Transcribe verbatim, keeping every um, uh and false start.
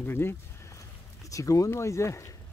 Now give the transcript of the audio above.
눈이 지금은 뭐 이제.